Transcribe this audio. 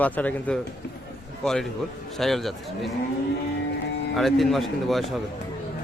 বাচ্চাটা কিন্তু quality full, cycle যাচ্ছে। এই যে 2.5-3 মাস কিন্তু বয়স হবে।